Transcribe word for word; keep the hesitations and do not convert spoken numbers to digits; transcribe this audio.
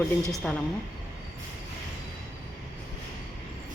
వడ్డించే స్థలము.